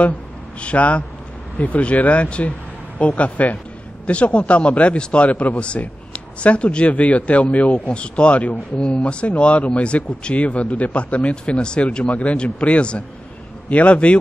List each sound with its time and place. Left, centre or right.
0.6 s a man's voice: left